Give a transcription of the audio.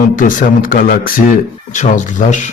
The Seventh Galaxy çaldılar.